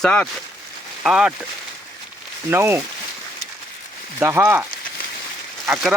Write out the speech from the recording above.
7, 8, 9, 10, 11.